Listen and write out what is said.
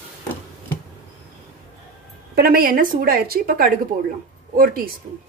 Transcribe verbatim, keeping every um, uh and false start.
இப்போ நம்ம எண்ணெய் சூடாயிருச்சு. இப்போ கடுகு போடலாம், ஒரு டீஸ்பூன்.